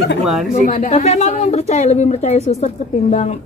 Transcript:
Gimana sih? Tapi emang lebih percaya suster ketimbang